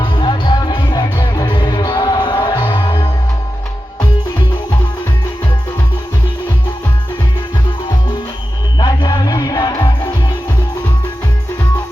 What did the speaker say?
નાચા વિના કેમ રેવાય? નાચા વિના.